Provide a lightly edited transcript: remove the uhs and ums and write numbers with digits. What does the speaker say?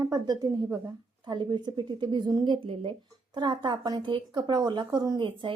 या पद्धतीने हे बघा थालीपीठचं पीठ इथे भिजून घेतलेलं आहे. तर आता आपण इथे एक कपडा ओला करून घ्यायचा आहे.